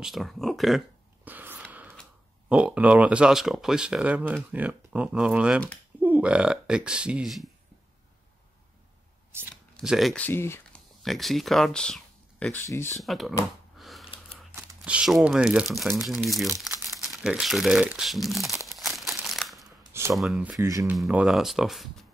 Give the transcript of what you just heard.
Monster. Okay. Oh, another one. Is that got a playset of them now? Yep. Oh, another one of them. Ooh, XC. Is it XE? XE cards? XEs? I don't know. So many different things in Yu-Gi-Oh! Extra decks and summon, fusion, all that stuff.